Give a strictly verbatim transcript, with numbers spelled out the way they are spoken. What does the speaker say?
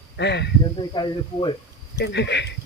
Pian tei kai le puai.